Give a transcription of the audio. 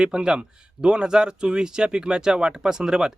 हंगाम 2024च्या पीक विम्याच्या वाटपासंदर्भात.